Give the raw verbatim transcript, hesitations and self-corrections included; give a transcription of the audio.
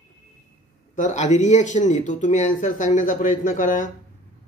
तर आधी रिॲक्शन लिहितो, तुम्ही आन्सर सांगण्याचा प्रयत्न करा.